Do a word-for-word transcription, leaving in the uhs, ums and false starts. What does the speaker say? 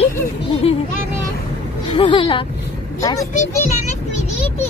Piti, piti.